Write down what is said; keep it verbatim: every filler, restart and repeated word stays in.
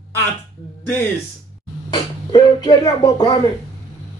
at this. Twɛde abɔ Kwame.